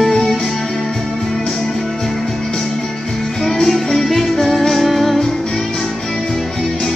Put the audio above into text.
We can beat them.